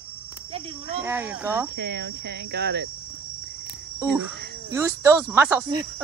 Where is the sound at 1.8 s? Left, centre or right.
Right.